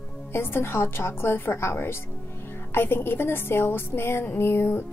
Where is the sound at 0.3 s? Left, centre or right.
Left.